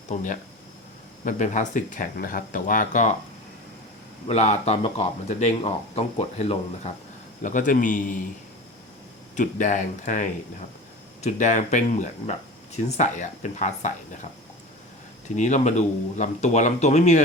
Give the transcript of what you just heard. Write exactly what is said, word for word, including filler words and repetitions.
ตรงเนี้ย มันเป็นพลาสติกแข็งนะครับ แต่ว่าก็ เวลาตอนประกอบมันจะเด้งออกต้องกดให้ลงนะครับ แล้วก็จะมี จุดแดงให้นะครับ จุดแดงเป็นเหมือนแบบชิ้นใสอะเป็น part ใสนะครับ ทีนี้เรามาดูลำตัวลำตัวไม่มีอะไร